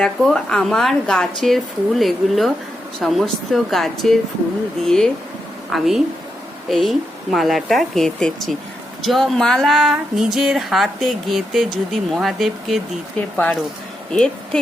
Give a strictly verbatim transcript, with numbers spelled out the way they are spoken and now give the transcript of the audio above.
দেখো, আমার গাছের ফুল, এগুলো সমস্ত গাছের ফুল দিয়ে আমি এই মালাটা গেঁথেছি। য মালা নিজের হাতে গেঁথে যদি মহাদেবকে দিতে পারো, এর থেকে।